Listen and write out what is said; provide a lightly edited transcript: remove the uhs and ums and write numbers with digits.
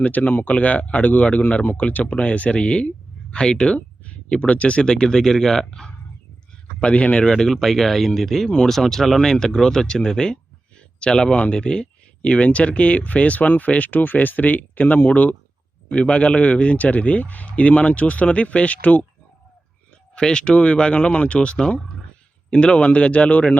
చిన్న చిన్న ముక్కలుగా అడుగు అడుగున్నర ముక్కలు చొప్పున వేసారు. ఈ హైట్ ఇప్పుడు వచ్చేసి దగ్గర దగ్గరగా 15-20 అడుగులు పైగా అయింది. ఇది 3 సంవత్సరాల్లోనే ఇంత గ్రోత్ వచ్చింది. ఇది చాలా బాగుంది. ఇది ఈ వెంచర్కి phase 1, phase 2, phase 3 కింద 3 విభాగాలుగా విభజించారు. ఇది మనం చూస్తున్నది ఫేజ్ 2. ఫేజ్ 2 విభాగంలో మనం చూస్తున్నాం. ఇందులో 100 గజాలు, 200.